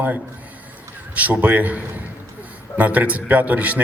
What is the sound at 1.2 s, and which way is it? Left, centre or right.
Speech, right.